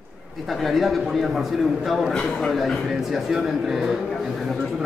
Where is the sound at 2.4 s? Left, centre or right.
Centre.